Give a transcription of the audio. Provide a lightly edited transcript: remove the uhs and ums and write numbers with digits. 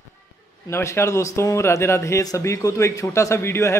नमस्कार दोस्तों, राधे राधे सभी को। तो एक छोटा सा वीडियो है।